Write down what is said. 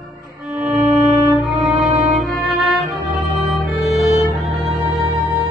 (no speech)